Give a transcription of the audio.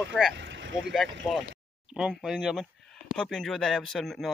Crap. We'll be back with the barn. Well, ladies and gentlemen, hope you enjoyed that episode of McMillin.